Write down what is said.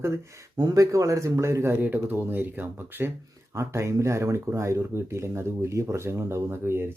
അത് മുമ്പൊക്കെ വളരെ സിമ്പിളായ ഒരു കാര്യമായിട്ടൊക്കെ തോന്നുമായിരിക്കാം. പക്ഷേ ആ ടൈമിൽ അരമണിക്കൂർ 1000 രൂപ കിട്ടിയില്ലെങ്കിൽ അത് വലിയ പ്രശ്നങ്ങളുണ്ടാവും എന്നൊക്കെ വിചാരിച്ച്.